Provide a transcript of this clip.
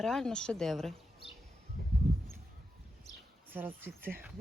Реально шедеври. Зараз звідси.